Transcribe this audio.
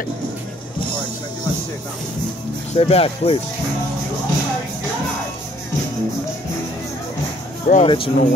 Stay back, please. Bro. I'll let you know.